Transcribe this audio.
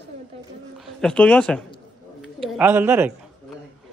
¿Es tuyo ese? Ah, es del Derek.